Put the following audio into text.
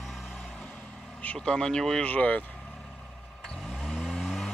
Что-то она не выезжает.